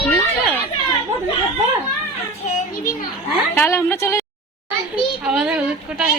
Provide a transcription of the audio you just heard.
বুঝছো? তাহলে আমরা চলে, আমাদের হলুদ কোটা।